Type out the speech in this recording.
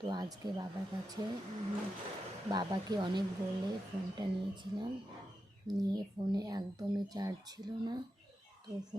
তো আজকে বাবার কাছে, বাবাকে অনেক বলে ফোনটা নিয়েছিলাম, নিয়ে ফোনে একদমই চার্জ ছিল না। তো।